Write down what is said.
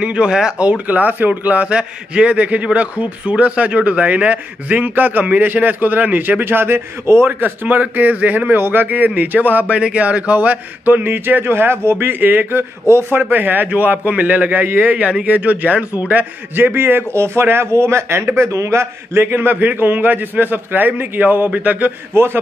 जो है out class से आउट क्लास है। ये देखें जी, बड़ा खूबसूरत सा जो डिजाइन है, जिंक का कॉम्बिनेशन है। इसको जरा नीचे बिछा दें और कस्टमर के जहन में होगा कि ये नीचे वहाब भाई ने क्या रखा हुआ है, तो नीचे जो है वो भी एक ऑफर पे है जो आपको मिलने लगा है। ये यानी कि जो जेंट सूट है ये भी एक ऑफर है, वो मैं एंड पे दूंगा, लेकिन मैं फिर कहूंगा जिसने सब्सक्राइब नहीं किया हो अभी तक वो।